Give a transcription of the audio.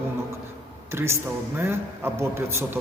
301 або 501.